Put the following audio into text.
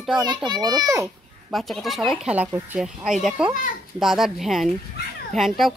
এটা অনেকটা বড় তো, বাচ্চা কাচ্চা সবাই খেলা করছে। আর এই দেখো দাদার ভ্যানটাও।